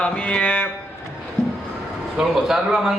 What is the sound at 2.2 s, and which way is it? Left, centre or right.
Speech, centre.